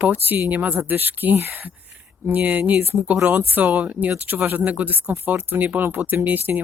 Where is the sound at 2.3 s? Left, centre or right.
Right.